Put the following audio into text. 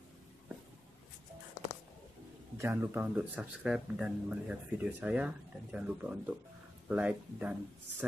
Jangan lupa untuk subscribe dan melihat video saya, dan jangan lupa untuk like dan share.